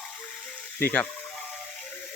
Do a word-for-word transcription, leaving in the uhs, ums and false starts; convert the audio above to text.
นี่ครับ